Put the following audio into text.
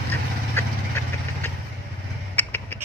(no speech)